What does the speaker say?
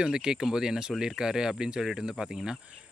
வந்து கேட்கும்போது என்ன சொல்லியிருக்காரு அப்படின்னு சொல்லிட்டு வந்து பார்த்தீங்கன்னா,